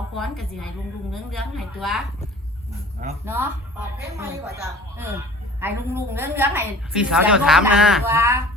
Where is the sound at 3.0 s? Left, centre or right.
Centre.